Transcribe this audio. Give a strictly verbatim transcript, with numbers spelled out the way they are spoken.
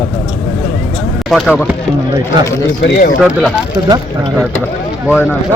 పక్క. ఇటు వద్దురా. భోజనం.